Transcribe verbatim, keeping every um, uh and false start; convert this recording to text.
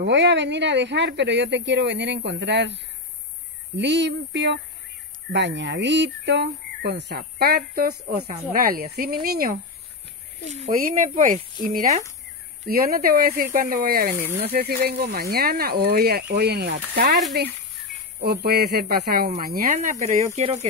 Voy a venir a dejar, pero yo te quiero venir a encontrar limpio, bañadito, con zapatos o sandalias. ¿Sí, mi niño? Oíme pues, y mira, yo no te voy a decir cuándo voy a venir. No sé si vengo mañana o hoy, hoy en la tarde, o puede ser pasado mañana, pero yo quiero que